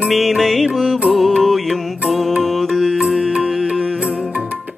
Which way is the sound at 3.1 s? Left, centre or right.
Right.